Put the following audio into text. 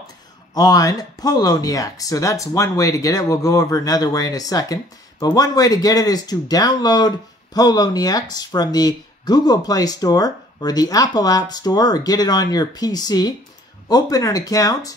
On Poloniex. So that's one way to get it. We'll go over another way in a second. But one way to get it is to download Poloniex from the Google Play Store or the Apple App Store, or get it on your PC. Open an account.